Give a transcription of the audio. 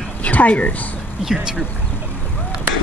Tigers. YouTube.